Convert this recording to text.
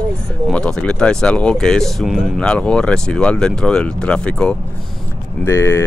Motocicleta es algo que es algo residual dentro del tráfico de